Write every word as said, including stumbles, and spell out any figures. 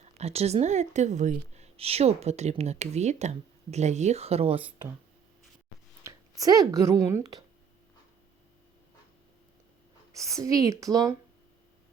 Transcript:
А чи знаєте ви, що потрібно квітам для їх росту? Це ґрунт, світло.